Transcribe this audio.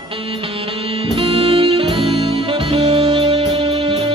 (no speech)